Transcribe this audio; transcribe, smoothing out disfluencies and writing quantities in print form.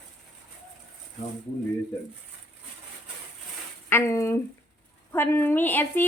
ทำคุณเหลือจัน อันเพิ่นมี FC.